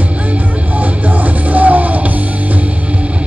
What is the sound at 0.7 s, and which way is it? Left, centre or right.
Music, right.